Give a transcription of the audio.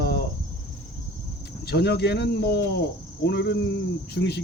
저녁에는 뭐 오늘은 중식.